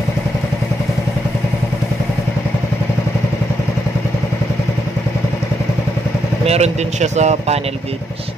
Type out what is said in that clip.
Meron din siya sa panel gauge.